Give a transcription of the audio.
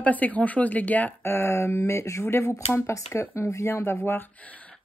Pas passer grand chose les gars, mais je voulais vous prendre parce qu'on vient d'avoir